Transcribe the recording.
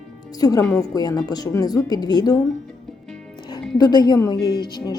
Всю грамовку я напишу внизу під відео. Додаємо яєчні.